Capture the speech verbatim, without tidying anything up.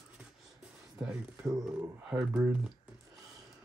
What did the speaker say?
Static Pillow Hybrid.